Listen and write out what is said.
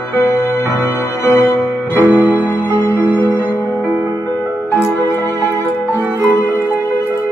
(no speech)